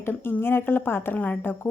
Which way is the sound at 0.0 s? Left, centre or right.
Left.